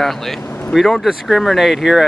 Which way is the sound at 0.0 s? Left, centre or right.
Centre.